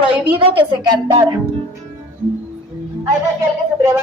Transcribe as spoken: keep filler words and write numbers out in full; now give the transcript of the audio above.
Prohibido que se cantara. Ay de aquel que se atreva.